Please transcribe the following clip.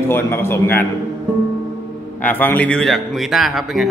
โทนมาผสมกัน ฟังรีวิวจากมือกีตาร์ครับเป็นไง